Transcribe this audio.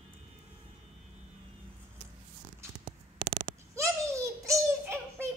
Yummy! Please.